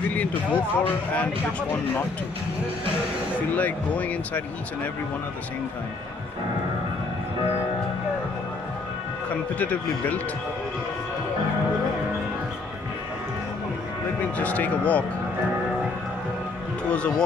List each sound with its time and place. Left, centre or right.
0.1 s speech: centre
3.5 s speech: centre
9.6 s speech: centre
14.2 s speech: centre